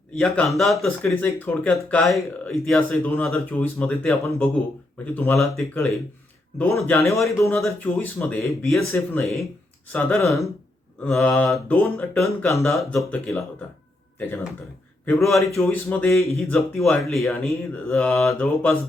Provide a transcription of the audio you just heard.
या कांदा तस्करीचा एक थोडक्यात काय इतिहास आहे 2024मध्ये ते आपण बघू, म्हणजे तुम्हाला ते कळेल. 2 जानेवारी 2024मध्ये BSFने साधारण 2 टन कांदा जप्त केला होता. त्याच्यानंतर फेब्रुवारी 24मध्ये ही जप्ती वाढली आणि जवळपास